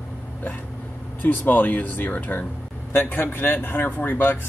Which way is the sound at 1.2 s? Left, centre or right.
Left.